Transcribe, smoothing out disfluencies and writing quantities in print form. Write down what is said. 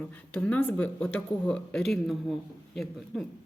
То в нас би отакого рівного, якби, ну,